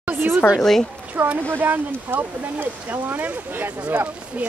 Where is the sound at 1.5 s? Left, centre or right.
Right.